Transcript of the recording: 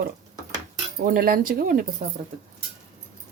ஒன்று லஞ்சுக்கு, ஒன்று இப்போ சாப்பிட்றதுக்கு.